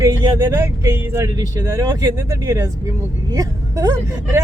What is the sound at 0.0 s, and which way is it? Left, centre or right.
A woman's voice, centre.